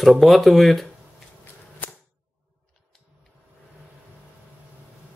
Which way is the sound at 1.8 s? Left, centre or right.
Left.